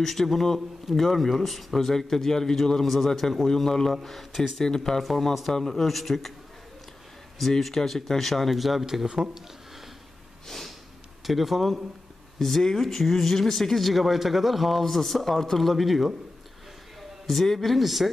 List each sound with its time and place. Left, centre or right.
0.0 s speech: centre
4.6 s speech: centre
5.0 s speech: centre
7.4 s speech: centre
9.0 s speech: right
10.4 s snort: centre
11.2 s speech: centre
12.4 s speech: centre
17.6 s speech: centre